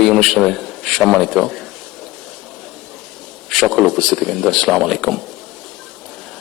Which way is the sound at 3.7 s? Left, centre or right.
Centre.